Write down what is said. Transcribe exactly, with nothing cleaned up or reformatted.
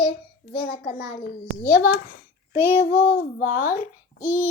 Ви на каналі Єва Пивовар. І